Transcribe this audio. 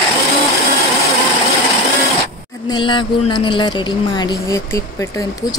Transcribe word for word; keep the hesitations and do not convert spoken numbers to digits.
ಅದನ್ನೆಲ್ಲ ಹೂರ್ಣನೆಲ್ಲ ರೆಡಿ ಮಾಡಿ ಎತ್ತಿಟ್ಬಿಟ್ಟು ಇನ್ನು ಪೂಜೆ.